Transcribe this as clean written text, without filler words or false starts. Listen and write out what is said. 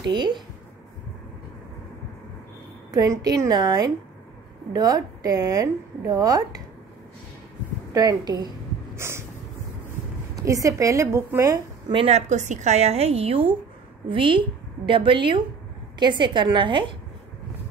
29.10.20। इससे पहले बुक में मैंने आपको सिखाया है UVW कैसे करना है।